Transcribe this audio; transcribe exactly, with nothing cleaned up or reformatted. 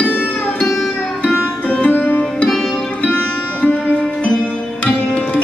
(no speech)